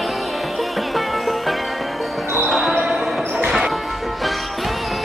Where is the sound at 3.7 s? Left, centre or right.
Centre.